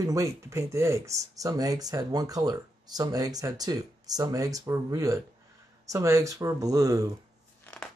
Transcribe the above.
Couldn't wait to paint the eggs. Some eggs had one color. Some eggs had two. Some eggs were red. Some eggs were blue.